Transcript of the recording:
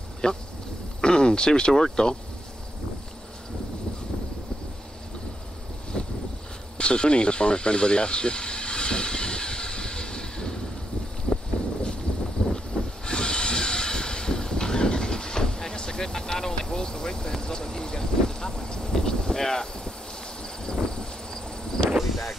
Yeah. Seems to work though. It's a tuning form if anybody asks you. I guess a good not only holds the weight, but it's also you got the top one's finished. Yeah. I'll be back.